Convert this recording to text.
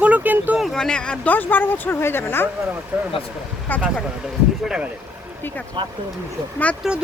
এগুলো কিন্তু মানে 10-12 বছর হয়ে যাবে না? 10-12 বছরের কাজ করা। কাজ করা। 200 টাকা রেট। ঠিক আছে। মাত্র 200। মাত্র।